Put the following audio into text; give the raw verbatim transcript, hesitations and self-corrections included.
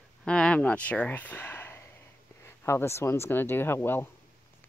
I'm not sure if how this one's gonna do, how well.